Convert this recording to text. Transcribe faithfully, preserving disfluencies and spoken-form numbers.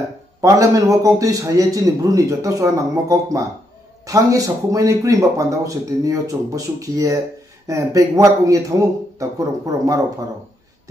Parliament wo kautui saye chini Bru ni joto so nangmo kautma thangi sakhumai kri ba panda o se tini yo chung bosu khiye backward ongye thangu ta khurong khurong maro pharo.